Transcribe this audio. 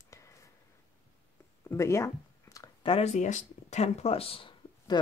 But yeah, that is the S10 Plus.